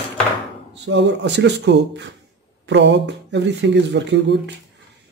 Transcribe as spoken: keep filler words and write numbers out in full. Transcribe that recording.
So our oscilloscope, probe, everything is working good.